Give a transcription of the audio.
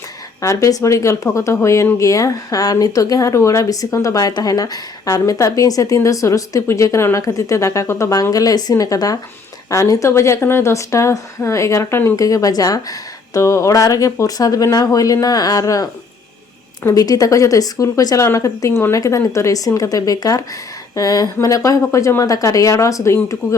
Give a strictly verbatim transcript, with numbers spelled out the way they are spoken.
ᱟᱨ ᱵᱮᱥ ᱵᱟᱹᱲᱤᱡ ᱜᱚᱞᱯᱷᱚ ᱠᱚᱫᱚ ᱦᱩᱭᱮᱱ ᱜᱮᱭᱟ᱾ ᱟᱨ ᱱᱤᱛᱚᱜ ᱜᱮ ᱦᱟᱸᱜ ᱨᱩᱣᱟᱹᱲᱟ, ᱵᱮᱥᱤ ᱠᱷᱚᱱ ᱫᱚ ᱵᱟᱭ ᱛᱟᱦᱮᱱᱟ᱾ ᱟᱨ ᱢᱮᱛᱟᱜ ᱯᱮᱭᱟᱹᱧ ᱥᱮ ᱛᱤᱦᱤᱧ ᱫᱚ ᱥᱚᱨᱚᱥᱚᱛᱤ ᱯᱩᱡᱟᱹ ᱠᱟᱱᱟ, ᱚᱱᱟ ᱠᱷᱟᱹᱛᱤᱨ ᱛᱮ ᱫᱟᱠᱟ ᱠᱚᱫᱚ ᱵᱟᱝ ᱜᱮᱞᱮ ᱤᱥᱤᱱ ᱟᱠᱟᱫᱟ᱾ ᱟᱨ ᱱᱤᱛᱚᱜ ᱵᱟᱡᱟᱜ ᱠᱟᱱᱟ ᱫᱚᱥᱴᱟ ᱮᱜᱟᱨᱚᱴᱟ ᱱᱤᱝᱠᱟᱹ ᱜᱮ ᱵᱟᱡᱟᱜᱼᱟ᱾ ᱛᱚ ᱚᱲᱟᱜ ᱨᱮᱜᱮ ᱯᱨᱚᱥᱟᱫ ᱵᱮᱱᱟᱣ ᱦᱩᱭ ᱞᱮᱱᱟ᱾ ᱟᱨ ᱵᱤᱴᱤ ᱛᱟᱠᱚ ᱡᱚᱛᱚ ᱥᱠᱩᱞ ᱠᱚ ᱪᱟᱞᱟᱜᱼᱟ, ᱚᱱᱟ ᱠᱷᱟᱹᱛᱤᱨ ᱛᱤᱧ ᱢᱚᱱᱮ ᱠᱮᱫᱟ ᱱᱤᱛᱚᱜ ᱨᱮ ᱤᱥᱤᱱ ᱠᱟᱛᱮ ᱵᱮᱠᱟᱨ, ᱢᱟᱱᱮ ᱚᱠᱚᱭ ᱦᱚᱸ ᱵᱟᱠᱚ ᱡᱚᱢᱟ, ᱫᱟᱠᱟ ᱨᱮᱭᱟᱲᱚᱜᱼᱟ, ᱥᱩᱫᱷᱩ ᱤᱧ ᱴᱩᱠᱩ ᱜᱮ᱾